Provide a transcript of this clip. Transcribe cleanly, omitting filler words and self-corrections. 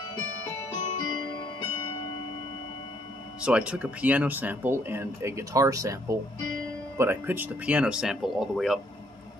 So I took a piano sample and a guitar sample, but I pitched the piano sample all the way up.